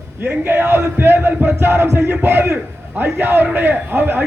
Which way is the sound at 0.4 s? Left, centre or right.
Right.